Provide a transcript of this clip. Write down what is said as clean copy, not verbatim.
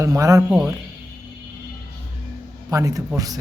মারার পর পানিতে পড়ছে।